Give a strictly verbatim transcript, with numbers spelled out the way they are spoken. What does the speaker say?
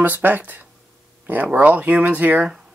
Respect. Yeah, we're all humans here.